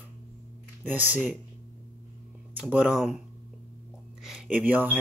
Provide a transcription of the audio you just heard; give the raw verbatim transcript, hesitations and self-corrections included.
That's it. But, um, if y'all have